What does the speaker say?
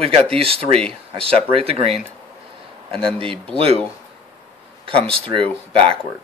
We've got these three. I separate the green, and then the blue comes through backward.